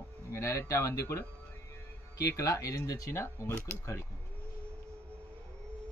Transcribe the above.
நீங்கள் டைரெக்டாக வந்து கூட கேட்கலாம், இருந்துச்சுன்னா உங்களுக்கு கிடைக்கும்.